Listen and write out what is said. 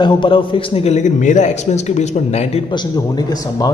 हो पा रहा है वो फिक्स नहीं किया, लेकिन मेरा एक्सपीरियंस के बेस पर 98% जो होने की संभावना।